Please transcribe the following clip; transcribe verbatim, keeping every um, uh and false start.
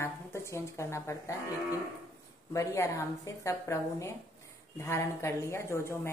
हूँ तो चेंज करना पड़ता है, लेकिन बड़ी आराम से सब प्रभु ने धारण कर लिया जो जो मैं।